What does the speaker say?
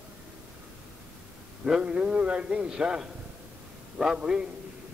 Gönlünü verdiyse kabrin.